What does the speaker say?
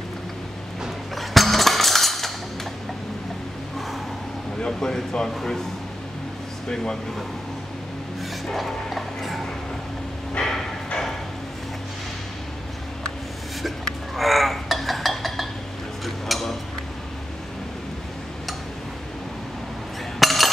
You have plenty of time, Chris. It's been 1 minute. Let's get the hub up.